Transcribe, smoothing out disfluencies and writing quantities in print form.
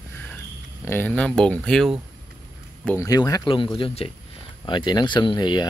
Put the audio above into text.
Nó buồn hiu hắt luôn cô chú anh chị. Rồi chị Nắng Xuân thì.